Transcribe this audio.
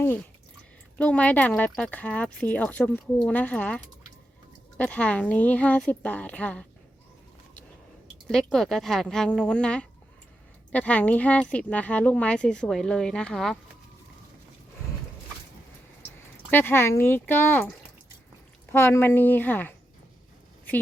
ลูกไม้ด่างลายปลาคาร์ฟสีออกชมพูนะคะ กระถางนี้50 บาทค่ะ เล็กกว่ากระถางทางโน้นนะ กระถางนี้50นะคะ ลูกไม้สวยๆเลยนะคะ กระถางนี้ก็ พรมณีค่ะ